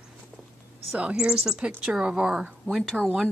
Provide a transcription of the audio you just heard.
So here's a picture of our winter wonderland.